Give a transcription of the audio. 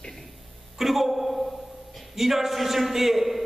그리고 일할 수 있을 때에.